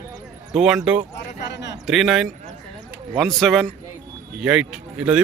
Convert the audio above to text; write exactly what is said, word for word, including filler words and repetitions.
Two one two three nine one seven eight. ఇట్లా.